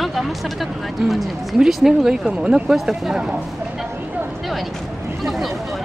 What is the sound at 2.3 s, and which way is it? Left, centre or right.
Speech, centre.